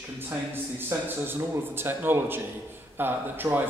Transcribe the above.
Contains the sensors and all of the technology that drive